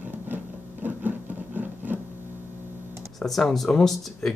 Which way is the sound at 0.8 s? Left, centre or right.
Right.